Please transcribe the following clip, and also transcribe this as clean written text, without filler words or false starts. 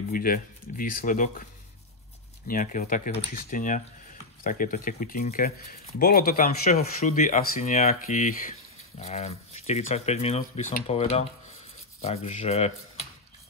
Bude výsledok nejakého takého čistenia v takejto tekutinke. Bolo to tam všeho všudy asi nejakých, neviem, 45 minút by som povedal. Takže.